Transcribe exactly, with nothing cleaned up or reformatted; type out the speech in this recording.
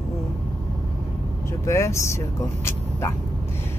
U G P S, jako, da.